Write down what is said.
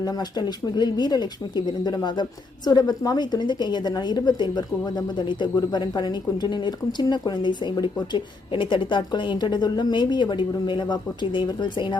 அஷ்டலட்சுமிகளில் வீரலட்சுமிக்கு விருந்துடமாக சூரபத்மாவை துணிந்து கையதனால் 27 குவதமுதளித்த குருபரன் பழனி குன்றினில் இருக்கும் சின்ன குழந்தை செய்படி போற்றி. என்னை தடுத்த ஆட்களை என்றதுள்ளம் மேவிய வடிவுறும் வேலவா போற்றி. தேவர்கள் சேனா.